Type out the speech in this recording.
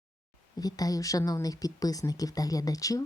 Вітаю шановних підписників та глядачів.